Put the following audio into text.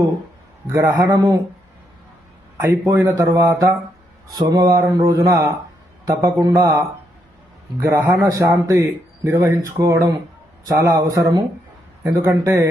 గ్రహణము అయిపోయిన తర్వాత సోమవారం రోజున తప్పకుండా గ్రహణ శాంతి నిర్వహించుకోవడం చాలా అవసరము. ఎందుకంటే.